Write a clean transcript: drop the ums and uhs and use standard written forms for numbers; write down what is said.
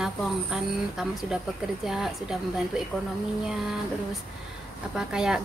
Pong? Kan kamu sudah bekerja, sudah membantu ekonominya, terus apa kayak